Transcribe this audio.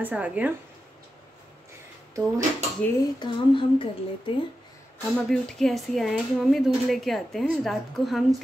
आ गया, तो ये काम हम कर लेते हैं। हम अभी उठ के ऐसे ही आए हैं कि मम्मी दूध लेके आते हैं। रात को हम।